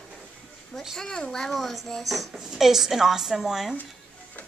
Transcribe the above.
What kind of level is this? It's an awesome one.